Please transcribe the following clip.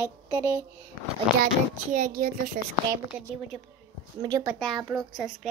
Like करें और ज़्यादा अच्छी लगी हो तो सब्सक्राइब कर दिए। मुझे पता है आप लोग सब्सक्राइब।